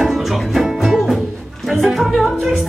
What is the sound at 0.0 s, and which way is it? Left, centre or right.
Music, centre.